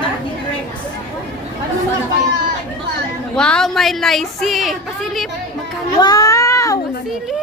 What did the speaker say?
Wow, may lycee. Pasilip. Magkano? Wow! Pasilip.